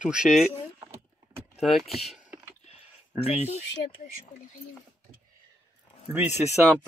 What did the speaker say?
Toucher. Tac. Lui. C'est simple.